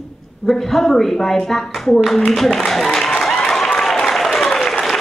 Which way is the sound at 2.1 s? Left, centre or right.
Centre.